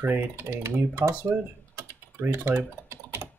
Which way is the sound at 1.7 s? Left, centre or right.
Right.